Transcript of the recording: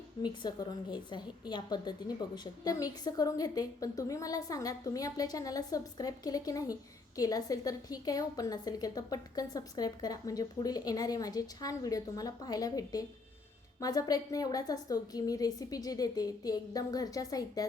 Mix करून घ्यायचं आहे. या पद्धतीने बघू शकता. तर मिक्स करून घेते, पण तुम्ही मला सांगा, तुम्ही आपल्या चॅनलला सबस्क्राईब केलं की नाही? केलं असेल तर ठीक आहे हो, पण नसेल केलं तर पटकन सबस्क्राईब करा, म्हणजे पुढील येणारे माझे छान व्हिडिओ तुम्हाला पाहायला भेटते. माझा प्रयत्न एवढाच असतो की मी रेसिपी जी देते ती एकदम घरच्या साहित्यात.